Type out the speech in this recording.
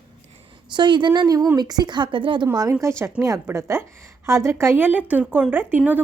So ಇದನ್ನು ನೀವು ಮಿಕ್ಸಿಗೆ ಹಾಕಿದ್ರೆ ಅದು ಮಾವಿನಕಾಯಿ ಚಟ್ನಿ ಆಗಿಬಿಡುತ್ತೆ. ಆದರೆ ಕೈಯಲ್ಲೇ ತುರ್ಕೊಂಡ್ರೆ ತಿನ್ನೋದು.